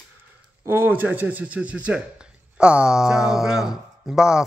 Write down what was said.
Oh, c'è, c'è, c'è, c'è, c'è, c'è. Ah, Ciao, Fra.